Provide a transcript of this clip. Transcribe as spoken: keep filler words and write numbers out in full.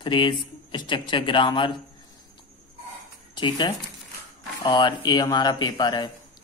Phrase, structure, grammar, ठीक है। और ये हमारा पेपर है।